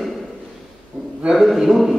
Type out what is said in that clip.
Realmente inútil.